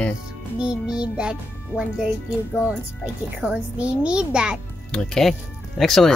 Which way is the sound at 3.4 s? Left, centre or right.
Centre.